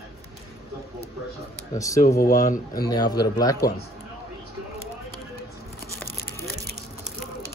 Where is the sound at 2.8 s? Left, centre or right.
Centre.